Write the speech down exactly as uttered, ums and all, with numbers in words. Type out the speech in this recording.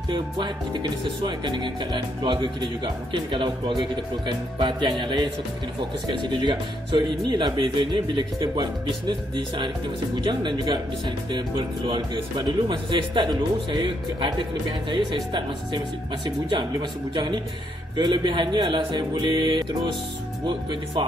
Kita buat, kita kena sesuaikan dengan keadaan keluarga kita juga. Mungkin kalau keluarga kita perlukan perhatian yang lain, so kita kena fokus kat situ juga. So inilah bezanya bila kita buat bisnes di saat kita masih bujang dan juga di saat kita berkeluarga. Sebab dulu masa saya start dulu, saya ada kelebihan saya, saya start masa saya masih, masih bujang. Bila masih bujang ni, kelebihannya adalah saya boleh terus work twenty-four.